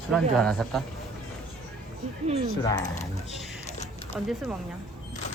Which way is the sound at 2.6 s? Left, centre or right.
Centre.